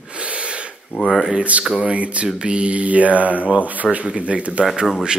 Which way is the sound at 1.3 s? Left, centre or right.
Right.